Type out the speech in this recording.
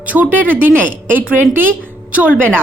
ছুটির দিনে এই ট্রেনটি চলবে না।